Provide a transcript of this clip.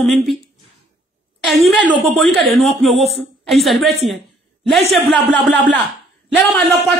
Mi ń bí. Ẹ̀yin mélòó gbogbo yín kẹ̀dẹ̀ ni wọ́n pín owó fún? Ẹ̀yin celebrate yẹn lẹ́ ṣe bla bla bla bla, lẹ́wọ́n máa lọ.